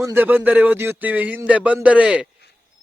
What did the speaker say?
ಮುಂದೆ ಬಂದರೆ ಒದೆಯುತ್ತೀವಿ, ಹಿಂದೆ ಬಂದರೆ.